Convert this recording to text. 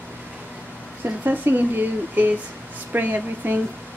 So the first thing you do is spray everything.